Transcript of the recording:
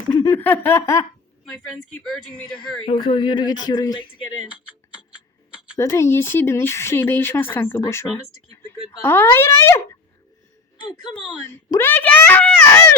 My friends keep urging me to hurry. Yok yok, yürü git, yürü git. Late to get in. Zaten yeşildin, hiçbir şey değişmez kanka, boş ver. I promise to keep the good vibes. Aa, hayır hayır. Oh, come on. Buraya gel.